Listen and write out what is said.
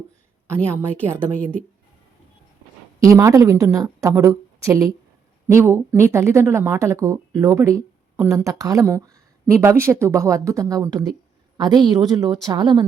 అని ఆ అమ్మాయికి అర్థమయ్యింది. ఈ మాటలు వింటున్న తమ్ముడు, చెల్లి, నీవు నీ తల్లిదండ్రుల మాటలకు లోబడి ఉన్నంత కాలము నీ భవిష్యత్తు బహు అద్భుతంగా ఉంటుంది. అదే ఈ రోజుల్లో చాలామంది.